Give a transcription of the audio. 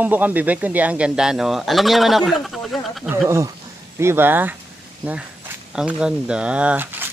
Bukang bibig, kundi ang ganda, no? Alam niyo naman ako. Oo. Di ba? Na, ang ganda.